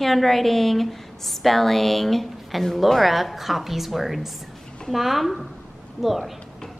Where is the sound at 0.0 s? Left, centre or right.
Centre.